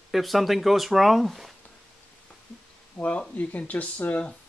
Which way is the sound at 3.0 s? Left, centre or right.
Left.